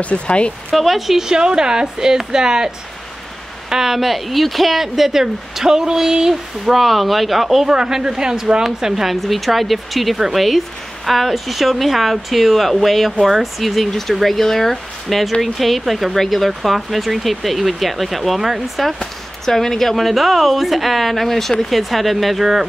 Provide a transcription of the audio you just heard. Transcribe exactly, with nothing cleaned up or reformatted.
Horse's height. But what she showed us is that um, you can't, that they're totally wrong, like uh, over a hundred pounds wrong sometimes. We tried diff- two different ways. Uh, she showed me how to weigh a horse using just a regular measuring tape, like a regular cloth measuring tape that you would get like at Walmart and stuff. So I'm gonna get one of those and I'm gonna show the kids how to measure.